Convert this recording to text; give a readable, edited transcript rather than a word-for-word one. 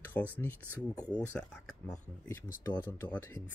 Draus nicht zu großer Akt machen. Ich muss dort und dort hin.